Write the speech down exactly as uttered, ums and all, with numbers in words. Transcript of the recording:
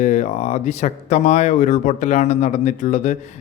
അതിശക്തമായ ഉരുൾപൊട്ടലാണ് നടന്നിട്ടുള്ളത്.